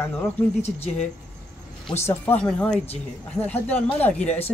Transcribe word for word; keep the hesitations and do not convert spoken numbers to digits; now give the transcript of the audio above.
يعني نروح من ذيك الجهة والسفاح من هاي الجهة، إحنا لحد الآن ما لاقي له اسم.